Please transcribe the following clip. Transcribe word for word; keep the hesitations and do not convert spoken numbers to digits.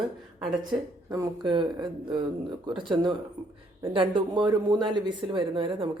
അടച്ച് നമുക്ക് കുറച്ചൊന്ന് രണ്ട് ഒരു മൂന്നാല് വിസിൽ വരുന്നവരെ നമുക്ക്.